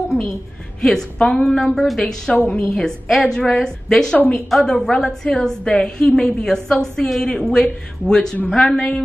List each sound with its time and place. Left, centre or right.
0.7 s a woman's voice: centre
2.3 s a woman's voice: left
3.1 s a woman's voice: centre